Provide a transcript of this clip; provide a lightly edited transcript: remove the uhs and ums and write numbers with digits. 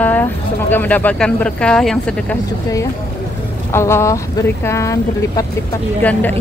Semoga mendapatkan berkah yang sedekah juga ya. Allah berikan berlipat-lipat ganda.